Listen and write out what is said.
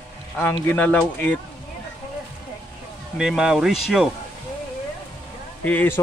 Ang ginalaw-it ni Mauricio. He is